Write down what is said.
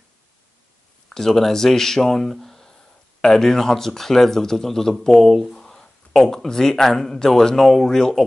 Disorganization, didn't know how to clear the ball, and there was no real